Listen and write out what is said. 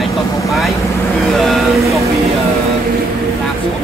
តតហូបបាយគឺយកពីតាពួក។